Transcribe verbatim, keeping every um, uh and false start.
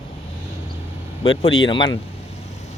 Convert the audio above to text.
เบิดพอดีน้ำมัน